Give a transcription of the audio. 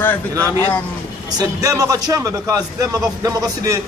You know what I mean? So them are gonna tremble because them are gonna see the